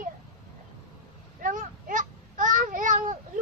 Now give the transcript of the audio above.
Lang.